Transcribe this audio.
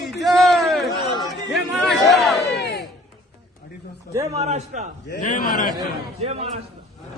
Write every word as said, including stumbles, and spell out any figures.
Jai Maharashtra, Jai Maharashtra, Jai Maharashtra. Jai Maharashtra.